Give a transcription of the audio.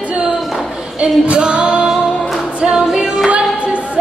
Do and don't tell me what to say.